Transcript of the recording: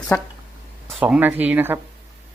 สัก2 นาทีนะครับ